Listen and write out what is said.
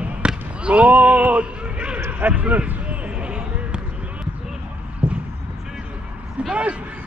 Good. Excellent.